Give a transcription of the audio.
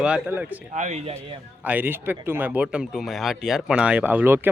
વાત અલગ છે. આવી જાય એમ. I respect to my bottom to my heart યાર, પણ આ વ્લોગ કેમ?